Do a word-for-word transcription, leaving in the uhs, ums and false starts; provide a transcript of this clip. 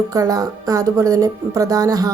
അടുക്കള, അതുപോലെ തന്നെ പ്രധാന.